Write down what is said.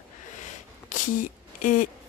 qui est